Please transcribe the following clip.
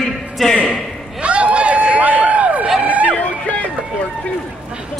Day. And the DOJ report, too.